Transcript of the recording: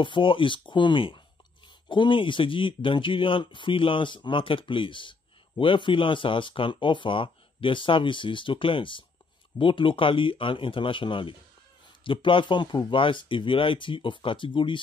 4 is Koomi. Koomi is a Nigerian freelance marketplace where freelancers can offer their services to clients, both locally and internationally. The platform provides a variety of categories.